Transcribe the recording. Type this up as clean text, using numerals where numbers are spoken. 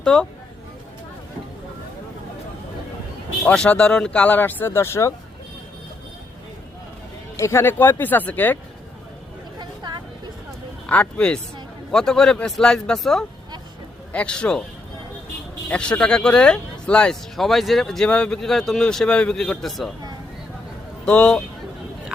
তো অসাধারণ কালার আসছে দর্শক। এখানে কয় পিস আছে কেক? 8 পিস। কত করে স্লাইস বেচো? 100। 100 টাকা করে স্লাইস। সবাই যেভাবে বিক্রি করে তুমি সেভাবে বিক্রি করতেছো। তো।